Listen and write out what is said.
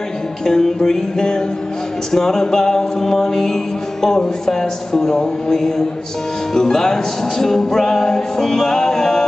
You can breathe in. It's not about the money or fast food on wheels. The lights are too bright for my eyes.